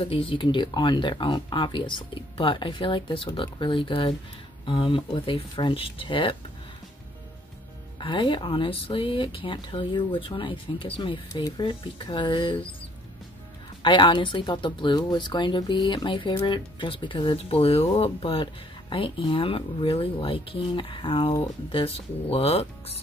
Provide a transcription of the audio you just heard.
These you can do on their own, obviously, but I feel like this would look really good with a French tip. I honestly can't tell you which one I think is my favorite because I honestly thought the blue was going to be my favorite just because it's blue, but I am really liking how this looks.